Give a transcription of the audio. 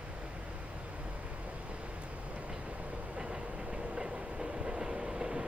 (no speech)